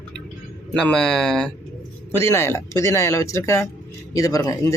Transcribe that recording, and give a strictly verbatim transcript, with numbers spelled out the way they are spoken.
நம்ம புதினா இலை புதினா இலை வச்சுருக்கேன். இது பாருங்கள், இந்த.